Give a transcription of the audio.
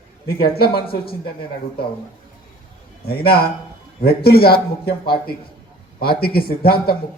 నీకు ఎట్లా మనసు వచ్చిందని నేను అడుగుతా ఉన్నా. అయినా వ్యక్తులు కాదు ముఖ్యం, పార్టీకి సిద్ధాంతం ముఖ్యం.